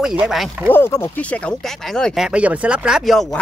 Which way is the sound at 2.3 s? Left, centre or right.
Right.